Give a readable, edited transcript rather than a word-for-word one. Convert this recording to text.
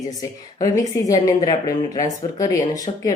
જશે. હવે મિક્સી જારની અંદર આપણે એમને ટ્રાન્સફર કરી અને શક્ય.